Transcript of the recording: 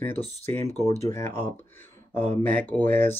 रहे हैं तो सेम कोड जो है आप मैक OS,